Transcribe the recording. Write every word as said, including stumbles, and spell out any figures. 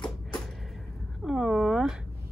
Aww.